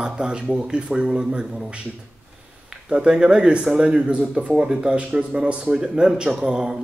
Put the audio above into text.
Látásból kifolyólag megvalósít. Tehát engem egészen lenyűgözött a fordítás közben az, hogy nem csak a